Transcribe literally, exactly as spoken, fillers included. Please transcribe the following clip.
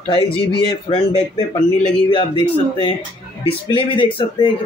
अट्ठाईस G B है, front back पे पन्नी लगी हुई है, आप देख सकते हैं। डिस्प्ले भी देख सकते हैं।